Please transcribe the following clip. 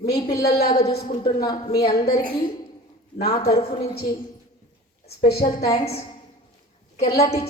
మీ పిల్లల్లాగా చూసుకుంటున్న మీ అందరికీ నా తరఫు నుంచి special thanks. Kerala teacher.